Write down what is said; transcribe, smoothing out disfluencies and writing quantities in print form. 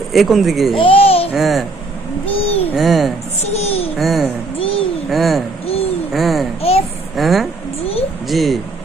এ কোন দিকে? A। হ্যাঁ। B। হ্যাঁ। C। হ্যাঁ। D। হ্যাঁ। E। হ্যাঁ। F। হ্যাঁ। G। জি।